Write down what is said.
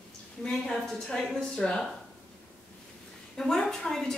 You may have to tighten the strap. And what I'm trying to do